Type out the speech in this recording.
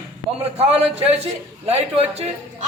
మమ్మల్ని కావాలని చేసి నైట్ వచ్చి.